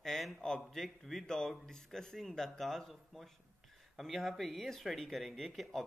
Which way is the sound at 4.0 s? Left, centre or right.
Centre.